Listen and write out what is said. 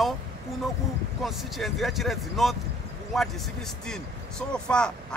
Kuno kuconstituency yaChiredzi North, kuward 16, so far.